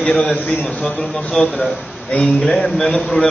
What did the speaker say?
Quiero decir nosotros, nosotras. En inglés es menos problema.